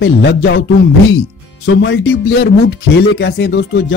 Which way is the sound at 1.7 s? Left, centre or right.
Left.